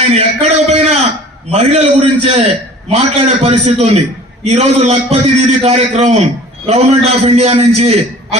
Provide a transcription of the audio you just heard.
ఆయన ఎక్కడ పోయినా మహిళల గురించే మాట్లాడే పరిస్థితి ఉంది. ఈ రోజు లఖ్పతి దీది కార్యక్రమం గవర్నమెంట్ ఆఫ్ ఇండియా నుంచి.